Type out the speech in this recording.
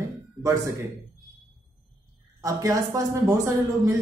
बढ़ सके। आपके आसपास में बहुत सारे लोग मिल